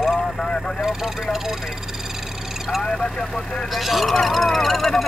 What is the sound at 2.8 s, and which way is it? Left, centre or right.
Speech, centre.